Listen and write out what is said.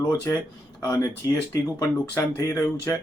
છે અને જીએસટીનું પણ નુકસાન થઈ રહ્યું છે.